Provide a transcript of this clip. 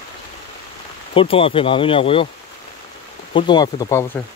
벌통 앞에 놔두냐고요? 벌통 앞에도 봐보세요.